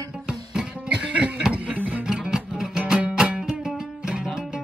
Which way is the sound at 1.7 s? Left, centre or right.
Right.